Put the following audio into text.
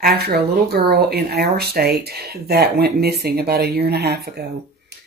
after a little girl in our state that went missing about a year and a half ago.